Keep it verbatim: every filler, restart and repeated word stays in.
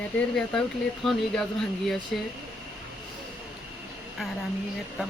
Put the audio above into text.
পেটের ব্যথা উঠলে থনি গাছ ভাঙ্গি আসে। আর আমি একটা।